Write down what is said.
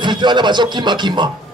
Wana bazokimakima.